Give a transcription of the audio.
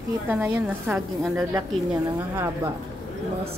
Kita na yan na saging, ang lalaki niya, nang haba. Mga